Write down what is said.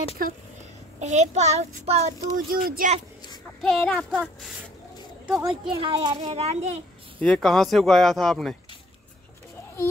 ये तू फिर आप तोड़ के। ये कहाँ से उगाया था आपने?